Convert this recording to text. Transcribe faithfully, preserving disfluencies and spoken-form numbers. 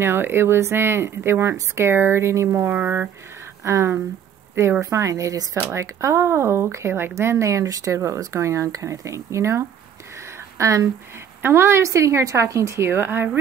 Know, it wasn't, they weren't scared anymore. Um, they were fine. They just felt like, oh, okay, like then they understood what was going on kind of thing, you know? Um, and while I'm sitting here talking to you, I really